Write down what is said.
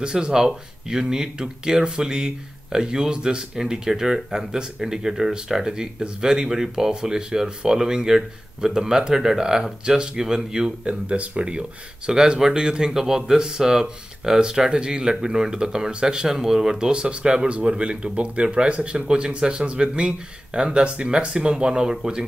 This is how you need to carefully use this indicator, and this indicator strategy is very, very powerful if you are following it with the method that I have just given you in this video. So guys, what do you think about this strategy? Let me know into the comment section. Moreover, those subscribers who are willing to book their price action coaching sessions with me, and that's the maximum 1 hour coaching.